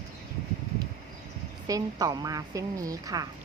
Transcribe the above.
เส้นต่อมาเส้นนี้ค่ะ